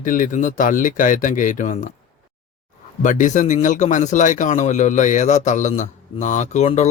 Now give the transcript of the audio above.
ഇരുന്ന് തള്ളി കയറ്റം കയറ്റുമെന്ന്. ബഡ്ഡീസ്, നിങ്ങൾക്ക് മനസ്സിലായി കാണുമല്ലോ ഏതാ തള്ളുന്ന. നാക്കുകൊണ്ടുള്ള.